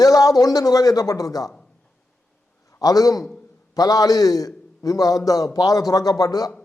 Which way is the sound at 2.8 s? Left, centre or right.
Left.